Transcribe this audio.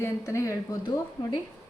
ಅಂತಲೇ ಹೇಳ್ಬೋದು ನೋಡಿ.